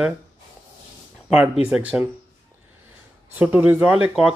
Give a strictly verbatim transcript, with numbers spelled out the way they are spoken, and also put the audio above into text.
Part B section. So to resolve a